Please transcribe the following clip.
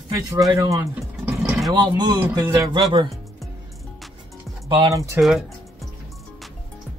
Fits right on. And it won't move because of that rubber bottom to it.